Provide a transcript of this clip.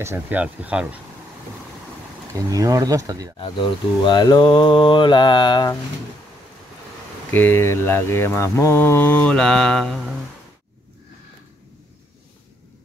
Esencial, fijaros. Qué ñordo está tirado. La tortuga Lola, que es la que más mola.